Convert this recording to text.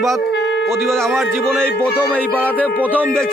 প্রতিবাদ আমার জীবনে এই প্রথম, এই পাড়াতে প্রথম দেখছি।